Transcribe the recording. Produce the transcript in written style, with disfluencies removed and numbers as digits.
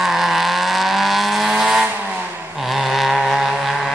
(no speech)